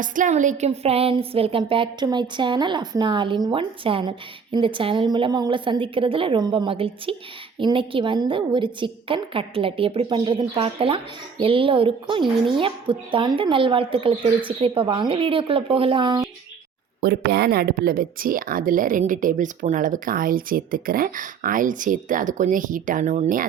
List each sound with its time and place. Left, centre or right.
0.0 s a woman's voice: right
17.0 s speech: right